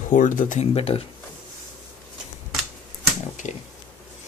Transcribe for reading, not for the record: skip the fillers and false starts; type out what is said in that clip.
Hold the thing better. Okay.